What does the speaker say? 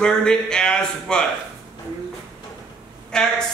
Learned it as what? X.